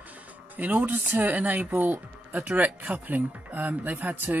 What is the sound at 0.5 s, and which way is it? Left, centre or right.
Speech, right.